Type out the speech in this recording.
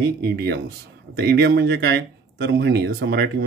Idioms. आता idiom म्हणजे काय, तर म्हणी. जसं मराठीमध्ये.